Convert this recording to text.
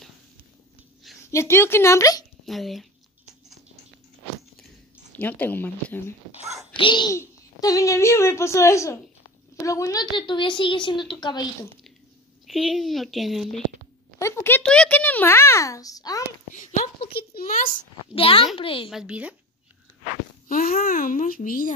¿Y el tuyo tiene hambre? A ver. Yo no tengo manzana. También a mí me pasó eso. Pero lo bueno es que todavía sigue siendo tu caballito. Sí, no tiene hambre. Ay, ¿por qué el tuyo tiene más? Ah, más poquito, más de hambre. ¿Más vida? Ajá, más vida.